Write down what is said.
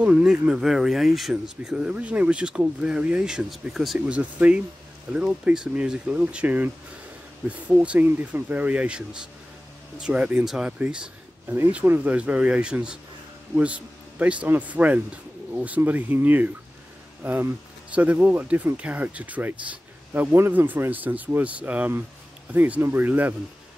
Enigma Variations because originally it was just called Variations because it was a theme, a little piece of music, a little tune with 14 different variations throughout the entire piece, and each one of those variations was based on a friend or somebody he knew. So they've all got different character traits. One of them, for instance, was, I think it's number 11.